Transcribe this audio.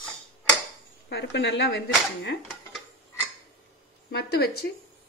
பருப்பு நல்லா வெந்துருச்சுங்க. மத்து வச்சு.